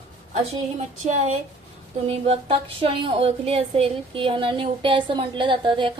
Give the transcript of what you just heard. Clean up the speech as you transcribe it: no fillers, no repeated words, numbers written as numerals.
अशी ही मच्छी आहे. तुम्ही बघता क्षणी ओळखली असेल की यांना निवटे असं म्हटलं जातं. त्या.